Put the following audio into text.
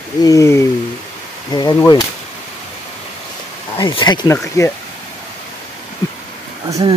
He gani woi. Ai, like na ke. Asana.